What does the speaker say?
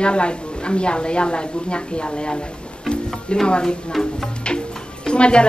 Yàllaay buur, am Yàlla yàllaay buur, ñàkk Yàlla yàllaay buur. Li ma war yëpp dinaa ko def su ma jaral.